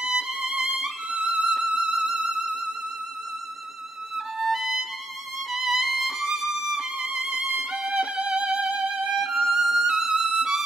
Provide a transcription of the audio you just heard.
(no speech)